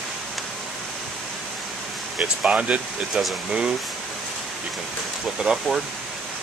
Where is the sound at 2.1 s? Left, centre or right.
Centre.